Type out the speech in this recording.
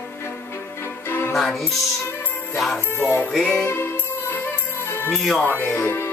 معنیش در واقع میانه.